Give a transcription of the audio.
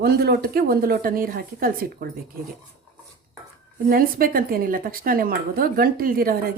ಒಂದು ಲೋಟಕ್ಕೆ ಒಂದು ಲೋಟ ನೀರು ಹಾಕಿ ಕಲಸಿಟ್ಕೊಳ್ಬೇಕು. ಹೀಗೆ ನೆನೆಸ್ಬೇಕಂತೇನಿಲ್ಲ, ತಕ್ಷಣವೇ ಮಾಡ್ಬೋದು. ಗಂಟಿಲ್ದಿರೋ.